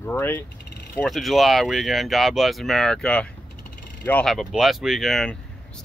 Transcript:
Great 4th of July weekend. God bless America. Y'all have a blessed weekend.